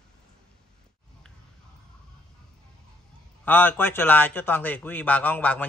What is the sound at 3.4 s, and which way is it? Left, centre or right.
A man's voice, centre.